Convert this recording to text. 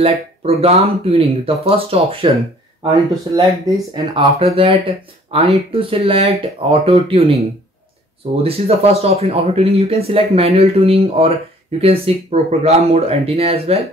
Select program tuning, the first option. I need to select this, and after that I need to select auto tuning. So this is the first option, auto tuning. You can select manual tuning or you can select program mode antenna as well.